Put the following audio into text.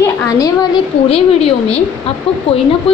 आने वाले पूरे वीडियो में आपको कोई ना कोई।